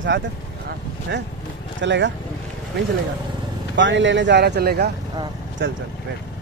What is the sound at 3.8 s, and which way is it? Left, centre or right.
Speech, right.